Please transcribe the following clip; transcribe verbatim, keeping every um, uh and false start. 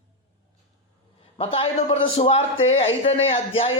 ಮತ್ತಾಯನು ಬರೆದ ಸುವಾರ್ತೆ ಐದನೇ ಅಧ್ಯಾಯ.